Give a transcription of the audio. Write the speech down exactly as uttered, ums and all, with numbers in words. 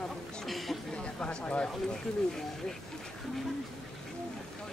Oli kylmää.